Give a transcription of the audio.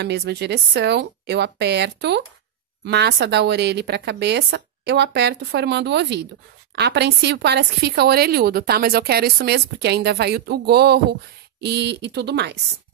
Mesma direção, eu aperto, massa da orelha para a cabeça, eu aperto formando o ouvido. A princípio parece que fica orelhudo, tá? Mas eu quero isso mesmo, porque ainda vai o gorro e tudo mais.